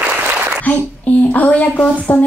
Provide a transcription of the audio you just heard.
はい、青役を務め